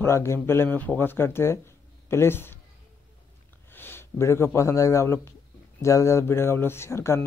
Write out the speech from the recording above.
थोड़ा game play में focus करते हैं। प्लीज़ वीडियो को पसंद आएगा आप लोग ज़्यादा से ज़्यादा वीडियो को आप लोग शेयर करना।